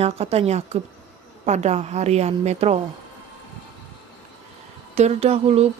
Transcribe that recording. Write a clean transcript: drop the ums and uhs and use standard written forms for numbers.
Katanya kepada Harian Metro. Terdahulu,